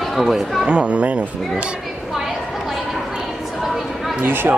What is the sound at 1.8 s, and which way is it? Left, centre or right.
Chatter, centre.